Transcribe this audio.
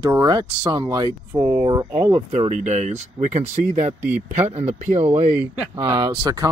Direct sunlight for all of 30 days, we can see that the PET and the PLA succumb.